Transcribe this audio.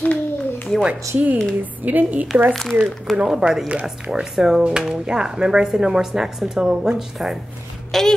Cheese. You want cheese. You didn't eat the rest of your granola bar that you asked for. So yeah, remember I said no more snacks until lunchtime.